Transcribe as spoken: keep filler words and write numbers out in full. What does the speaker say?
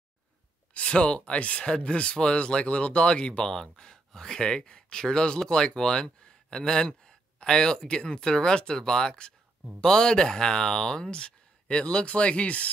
So I said this was like a little doggy bong. Okay, sure does look like one. And then I get into the rest of the box, Bud Hounds. It looks like he's